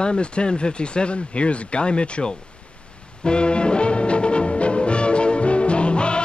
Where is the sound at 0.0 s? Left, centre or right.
Left.